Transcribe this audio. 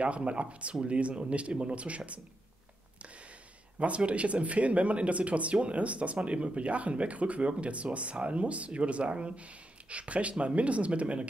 Jahren mal abzulesen und nicht immer nur zu schätzen. Was würde ich jetzt empfehlen, wenn man in der Situation ist, dass man eben über Jahre hinweg rückwirkend jetzt sowas zahlen muss? Ich würde sagen, sprecht mal mindestens mit dem